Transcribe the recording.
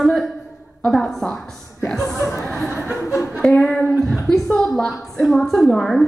About socks, yes. And we sold lots and lots of yarn.